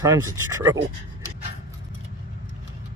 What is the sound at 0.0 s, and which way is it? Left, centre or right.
Speech, centre.